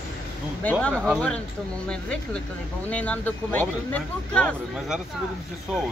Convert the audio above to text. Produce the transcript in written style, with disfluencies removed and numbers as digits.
Ми Ну, добре, вам говоримо, тому ми викликали, бо вони нам документів не показують. Добре, ми зараз це будемо з'ясовувати.